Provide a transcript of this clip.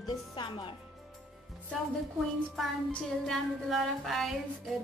This summer. Serve the Queen's Punch chilled and with a lot of ice. It